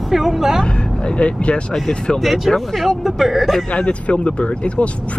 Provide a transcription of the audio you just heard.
Film that? Yes, I did film that. Did you film the bird? I did film the bird. It was